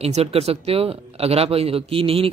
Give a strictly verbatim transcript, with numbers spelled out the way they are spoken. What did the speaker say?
Insert कर सकते हो। अगर आप की नहीं।